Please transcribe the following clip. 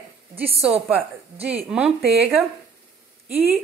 De sopa de manteiga e